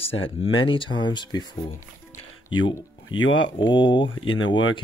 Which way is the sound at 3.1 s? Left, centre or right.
Left.